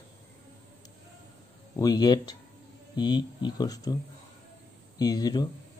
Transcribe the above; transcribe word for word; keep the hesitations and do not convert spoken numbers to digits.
We get E equals to E zero.